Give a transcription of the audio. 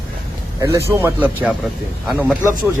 એટલે શું મતલબ છે આ પ્રત્યે? આનો મતલબ શું છે?